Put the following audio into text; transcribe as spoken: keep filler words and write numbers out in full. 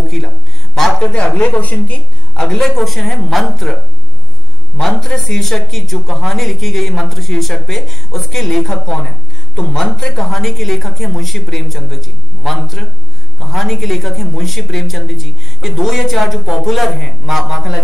कोकिला। बात करते हैं अगले क्वेश्चन की। अगले क्वेश्चन है मंत्र। मंत्र शीर्षक की जो कहानी लिखी गई है मंत्र शीर्षक पे, उसके लेखक कौन है? तो मंत्र कहानी के लेखक है मुंशी प्रेमचंद जी। मंत्र कहानी के लेखक है मुंशी प्रेमचंद जी। ये दो या चार जो पॉपुलर हैं मा, माखनलाल।